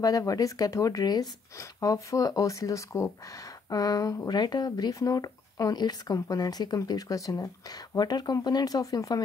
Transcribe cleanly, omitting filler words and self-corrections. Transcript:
बाद है what is cathode rays of oscilloscope, write a brief note on its components. ये complete question है। What are components of